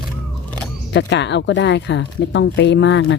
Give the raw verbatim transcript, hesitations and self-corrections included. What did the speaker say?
กะกะเอาก็ได้ค่ะ ไม่ต้องเป๊ะมากนะ